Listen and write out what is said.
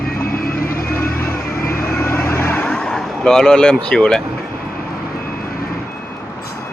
ล้อรถเริ่มคิวแล้ว